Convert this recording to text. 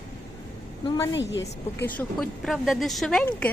Ну, в мене є поки що, хоч, правда, дешевеньке.